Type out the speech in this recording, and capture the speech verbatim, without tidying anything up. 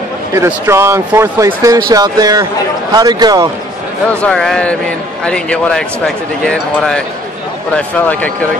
Get a strong fourth place finish out there. How'd it go? It was all right. I mean, I didn't get what I expected to get and what I what I felt like I could have.